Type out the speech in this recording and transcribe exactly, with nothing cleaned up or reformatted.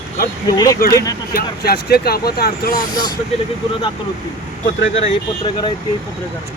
कारण एवढं घडून शा- शासकीय कामात अडथळा आणला असतं की लगेच गुन्हा दाखल होतील. पत्रकार आहे, हे पत्रकार आहे, ते पत्रकार आहे.